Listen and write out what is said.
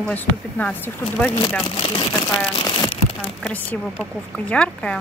115. Их тут два вида. Есть такая красивая упаковка яркая.